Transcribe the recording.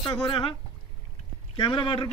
गोखोर है, हाँ। Camera water.